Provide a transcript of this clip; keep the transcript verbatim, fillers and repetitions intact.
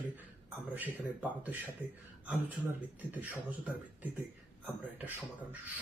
আমরা সেখানে ভারতের সাথে আলোচনার ভিত্তিতে, সমঝোতার ভিত্তিতে আমরা এটা সমাধান।